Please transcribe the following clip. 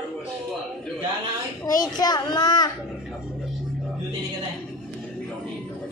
Wait up, ma. Duty ni ka tayo.